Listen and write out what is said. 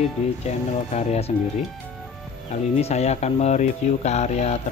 Di channel Karya Sendiri. Kali ini saya akan mereview karya.